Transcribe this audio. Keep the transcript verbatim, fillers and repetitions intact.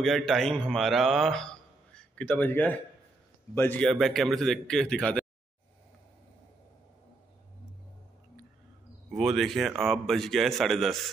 हो गया टाइम हमारा, कितना बज गया? बज गया, बैक कैमरे से देख के दिखाते हैं, वो देखें आप, बज गया है साढ़े दस।